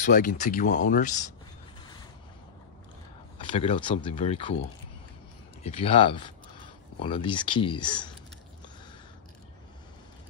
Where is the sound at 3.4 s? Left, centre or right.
Centre.